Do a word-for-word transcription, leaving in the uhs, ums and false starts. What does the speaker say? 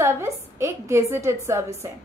Service एक gazetted service है।